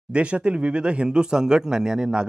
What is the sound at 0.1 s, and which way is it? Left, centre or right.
Speech, right.